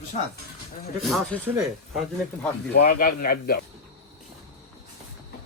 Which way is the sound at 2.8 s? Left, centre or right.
Left.